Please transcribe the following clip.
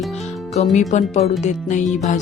कमी पण पडू देत नाही ही भाजी.